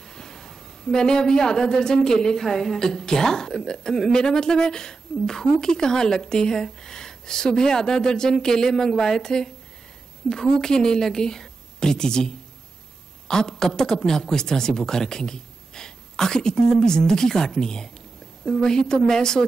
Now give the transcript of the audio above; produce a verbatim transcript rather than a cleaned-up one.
मैंने अभी आधा दर्जन केले खाए हैं। क्या? मेरा मतलब है भूख ही कहाँ लगती है। सुबह आधा दर्जन केले मंगवाए थे, भूख ही नहीं लगी। प्रीति जी, आप कब तक अपने आप को इस तरह से भूखा रखेंगी? आखिर इतनी लंबी जिंदगी काटनी है। वही तो मैं सोच।